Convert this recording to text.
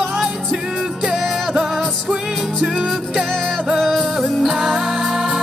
Fight together, scream together, and I.